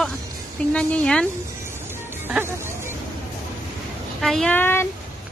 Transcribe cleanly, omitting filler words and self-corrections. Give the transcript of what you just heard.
Tingnan niyo yan. Ayan.